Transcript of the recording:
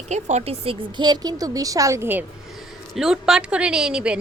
46 ঘের কিন্তু বিশাল ঘের, লুটপাট করে নিয়ে নেবেন।